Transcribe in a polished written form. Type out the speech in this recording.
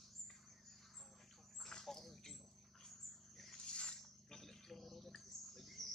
អូធំឃើញផងទីនោះរត់លាក់ខ្លួនរត់ទៅ។